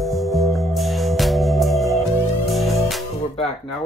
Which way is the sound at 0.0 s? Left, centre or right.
Centre.